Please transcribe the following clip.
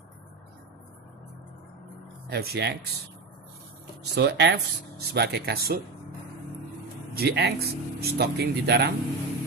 FGX. So F sebagai kasut, GX stocking di dalam.